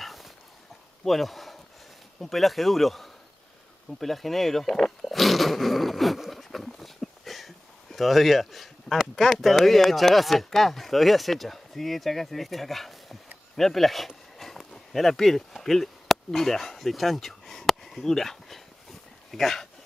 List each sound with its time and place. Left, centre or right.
0.0 s dog: centre
1.0 s speech: centre
13.6 s a sound: centre